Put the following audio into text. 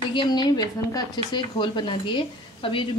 देखिए हमने बेसन का अच्छे से घोल बना दिए। अब ये जो